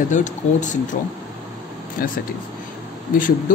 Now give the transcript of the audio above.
Tethered cord syndrome, as it is. We should do.